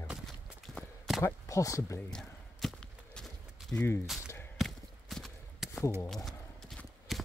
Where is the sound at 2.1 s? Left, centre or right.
Centre.